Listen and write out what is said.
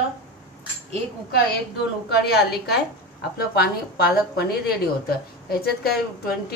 एक दोन उकाडी आली काय आपलं पालक पनीर रेडी होतं. ह्याच्यात काय 20.